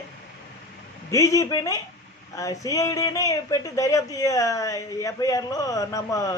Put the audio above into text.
డీజీపీని, సిఐడిని పెట్టి దర్యాప్తు ఎఫ్ఐఆర్లో.